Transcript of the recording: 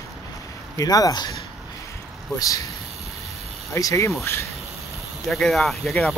Y nada, pues ahí seguimos. Ya queda.